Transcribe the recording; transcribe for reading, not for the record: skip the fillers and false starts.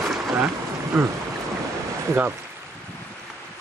Ha? Gap.